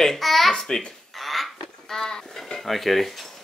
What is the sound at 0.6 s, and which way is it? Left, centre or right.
Speech, centre.